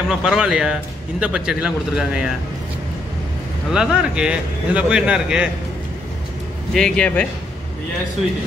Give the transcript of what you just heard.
பரவாயில்லையா, இந்த பச்சடிலாம் கொடுத்துருக்காங்க ஐயா, நல்லா தான் இருக்கு. இதில் போய் என்ன இருக்கு? ஏ கேபு.